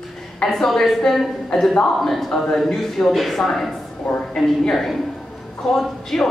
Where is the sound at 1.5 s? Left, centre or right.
Centre.